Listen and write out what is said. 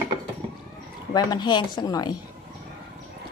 ไว้มันแห้งสักหน่อย